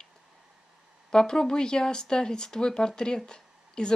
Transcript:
Попробуй я оставить твой портрет.